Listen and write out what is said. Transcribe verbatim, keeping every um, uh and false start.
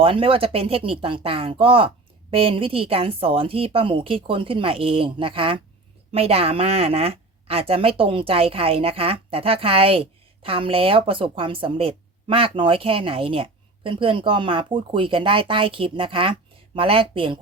ไม่ว่าจะเป็นเทคนิคต่างๆ ก็เป็นวิธีการสอนที่ป้าหมูคิดค้นขึ้นมาเองนะคะ ไม่ดราม่านะ อาจจะไม่ตรงใจใครนะคะ แต่ถ้าใครทำแล้วประสบความสำเร็จมากน้อยแค่ไหนเนี่ย เพื่อนๆก็มาพูดคุยกันได้ใต้คลิปนะคะ มาแลกเปลี่ยน